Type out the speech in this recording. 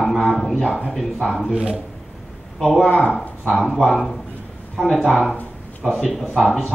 มาผมอยากให้เป็น3 เดือน เพราะว่า3 วัน ท่านอาจารย์ประสิทธิ์ประสาทวิชา